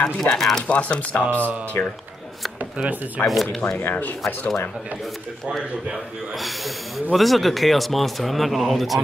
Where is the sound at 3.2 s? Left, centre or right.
Left.